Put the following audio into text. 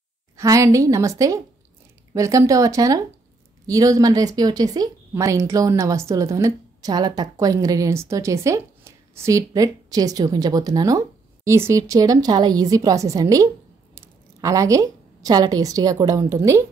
Hi అండి, నమస్తే. Welcome to our channel. ఈరోజు మన రెసిపీ వచ్చేసి మన ఇంట్లో ఉన్న వస్తువులతోనే చాలా తక్కువ ఇంగ్రీడియంట్స్తో చేసే స్వీట్ బ్రెడ్ చేసి చూపించబోతున్నాను. ఈ స్వీట్ చేయడం చాలా ఈజీ ప్రాసెస్ అండి, అలాగే చాలా టేస్టీగా కూడా ఉంటుంది.